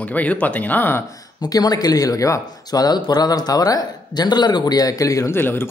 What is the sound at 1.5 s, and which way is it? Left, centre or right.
Speech, left.